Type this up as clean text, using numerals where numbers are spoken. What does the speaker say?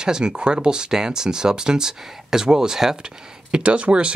It has incredible stance and substance, as well as heft. It does wear a